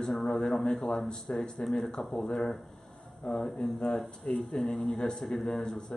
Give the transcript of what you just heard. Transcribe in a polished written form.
In a row, they don't make a lot of mistakes. They made a couple there in that eighth inning, and you guys took advantage with